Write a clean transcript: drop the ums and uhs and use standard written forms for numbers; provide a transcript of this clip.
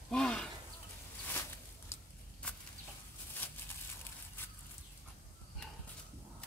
Wow.